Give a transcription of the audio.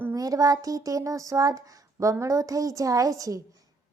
ઉમેરવાથી તેનો સ્વાદ બમણો થઈ જાય છે.